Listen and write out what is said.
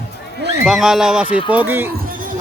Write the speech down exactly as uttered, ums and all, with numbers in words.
Pangalawa si Pogi.